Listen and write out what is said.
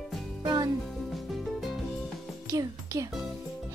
Run. Go, go.